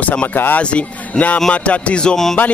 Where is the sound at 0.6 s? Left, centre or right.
Left.